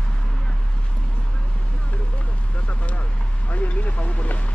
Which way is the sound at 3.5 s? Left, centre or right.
Left.